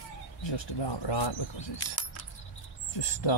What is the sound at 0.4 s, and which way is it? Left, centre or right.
Speech, left.